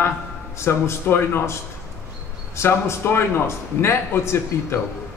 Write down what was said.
Samostojnost, samostojnost, ne odcepitev.